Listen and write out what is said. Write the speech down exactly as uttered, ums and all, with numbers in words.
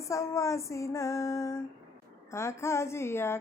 सव्वासीन. Akhaji.